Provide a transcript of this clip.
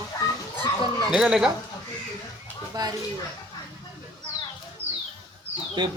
Chicken. निघाले का? बारवीवर. ते.